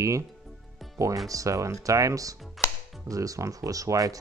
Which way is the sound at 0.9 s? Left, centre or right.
Right.